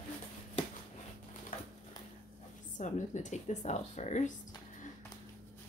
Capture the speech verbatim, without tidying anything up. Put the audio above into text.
So I'm just gonna take this out first.